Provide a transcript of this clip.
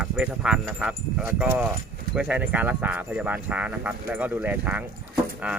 เวชภัณฑ์นะครับ แล้วก็เพื่อใช้ในการรักษาพยาบาลช้างนะครับ แล้วก็ดูแลช้าง